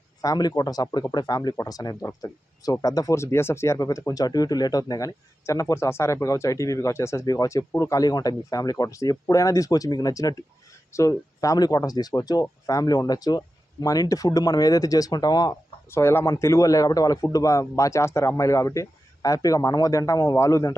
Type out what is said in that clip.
Family quarters అప్పటికప్పుడే family quarters అనేది దొరుకుతుంది. సో పెద్ద force BSF, CRPF అయితే కొంచెం అటు ఇటు లేట్ అవుతుంది, కానీ చిన్న ఫోర్స్ ఎస్ఆర్ఎఫ్ కావచ్చు, ఐటీబీపీ కావచ్చు, ఎస్ఎస్బీ కావచ్చు, ఎప్పుడు ఖాళీగా ఉంటాయి మీకు ఫ్యామిలీ క్వార్టర్స్. ఎప్పుడైనా తీసుకోవచ్చు మీకు నచ్చినట్టు. So family quarters తీసుకోవచ్చు, ఫ్యామిలీ ఉండొచ్చు. మన ఇంటి ఫుడ్ మనం ఏదైతే చేసుకుంటామో, సో ఇలా మన తెలుగు వాళ్ళే కాబట్టి వాళ్ళకి ఫుడ్ బాగా చేస్తారు అమ్మాయిలు కాబట్టి హ్యాపీగా మనము తింటాము, వాళ్ళు తింటారు.